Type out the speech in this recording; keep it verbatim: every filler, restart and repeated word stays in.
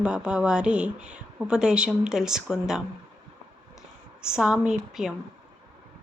బాబా వారి ఉపదేశం తెలుసుకుందాం. సామీప్యం.